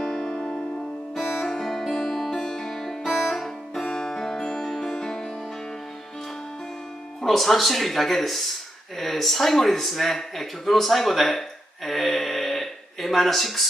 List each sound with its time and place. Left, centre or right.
0.0 s music: centre
1.1 s music: centre
1.4 s music: centre
3.8 s music: centre
7.2 s speech: centre